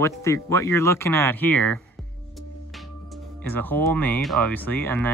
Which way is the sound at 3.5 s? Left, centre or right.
Centre.